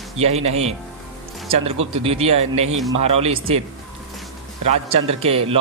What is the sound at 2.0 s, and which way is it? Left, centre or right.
A man's voice, centre.